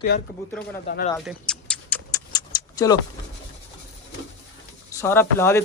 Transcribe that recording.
तो यार कबूतरों को ना दाना डालते हैं, चलो सारा पिला दे।